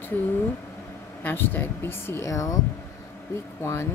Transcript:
2, hashtag BCL, week 1.